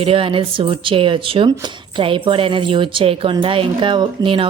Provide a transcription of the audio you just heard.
Video అనేది shoot చేయొచ్చు, tripod అనేది యూజ్ చేయకుండా. ఇంకా నేను.